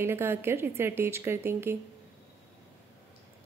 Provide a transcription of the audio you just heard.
लगाकर इसे अटैच कर देंगे।